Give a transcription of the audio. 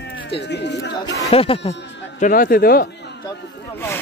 Cho nói thì được.